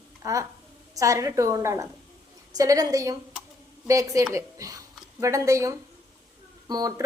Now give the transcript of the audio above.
ആ ചരടിട്ടുകൊണ്ടാണത്. ചിലരെന്ത് ചെയ്യും, ബാക്ക് സൈഡിൽ ഇവിടെ എന്ത് ചെയ്യും, മോട്ടർ.